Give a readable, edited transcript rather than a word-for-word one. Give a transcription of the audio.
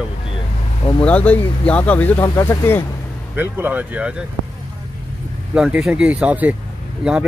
होती है। और मुराद भाई, यहाँ का विज़िट हम कर सकते हैं? बिल्कुल, हाँ जी, आ जाए। प्लांटेशन के हिसाब से यहाँ पे।